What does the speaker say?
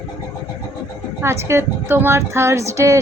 আজকে তোমার থার্সডে।